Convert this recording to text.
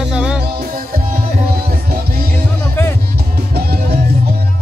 A ver. ¿Qué?